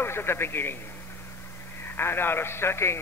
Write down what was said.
At the beginning and are asserting.